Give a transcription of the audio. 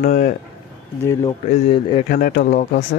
যে লোক, এই যে এখানে একটা লক আছে।